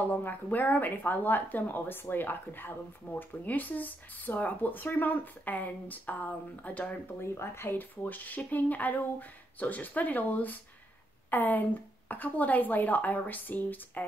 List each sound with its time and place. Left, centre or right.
0.2 s a woman's voice: left
7.2 s speech: left
8.0 s a woman's voice: left